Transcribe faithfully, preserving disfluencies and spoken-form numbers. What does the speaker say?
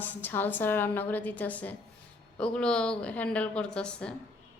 ঝাল ছাড়া রান্না করে দিতেছে, ওগুলো হ্যান্ডেল করতেছে।